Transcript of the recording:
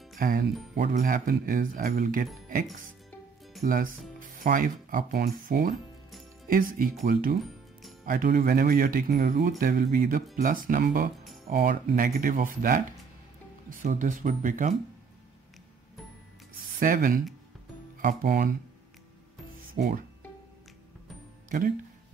And what will happen is I will get x plus 5 upon 4 is equal to, I told you whenever you're taking a root there will be the plus number or negative of that. So this would become 7 upon 4, correct?